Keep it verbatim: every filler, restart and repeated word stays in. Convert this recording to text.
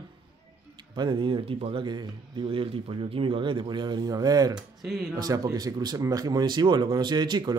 Aparte tenido el tipo acá que, digo, digo el tipo, el bioquímico acá que te podría haber venido a ver. Sí, no, o sea, porque sí. se cruzó, me imagino, si vos lo conocías de chico, lo